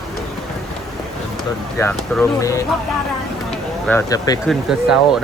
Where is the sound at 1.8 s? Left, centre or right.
Centre.